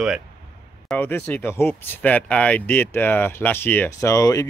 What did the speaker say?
it. So this is the hoops that I did last year. So if